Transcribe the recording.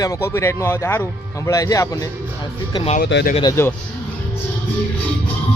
આમાં કોપીરાઇટ નો આવે તો સારું સંભળાય છે આપણને. સ્પીકરમાં આવતો હોય તો કદાચ જો.